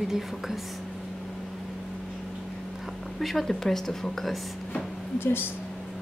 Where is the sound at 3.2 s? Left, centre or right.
Centre.